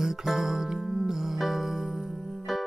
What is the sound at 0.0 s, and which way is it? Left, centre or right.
Music, centre.